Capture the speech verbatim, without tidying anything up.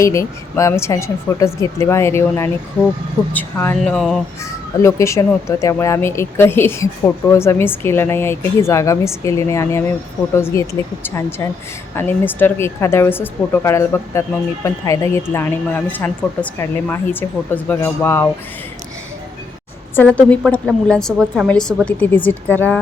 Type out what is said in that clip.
नाही. मग आम्ही छान छान फोटोज घेतले बाहेर येऊन आणि खूप खूप छान लोकेशन होतं, त्यामुळे आम्ही एकही फोटोज मिस केला नाही, एकही जागा मिस केली नाही आणि आम्ही फोटोज घेतले खूप छान छान. आणि मिस्टर एखाद्या वेळेसच फोटो काढायला बघतात, मग मी पण फायदा घेतला आणि मग आम्ही छान फोटोज काढले. माहीचे फोटोज बघा, वाव. चला, तुम्ही पण आपल्या मुलांसोबत, फॅमिलीसोबत इथे व्हिजिट करा.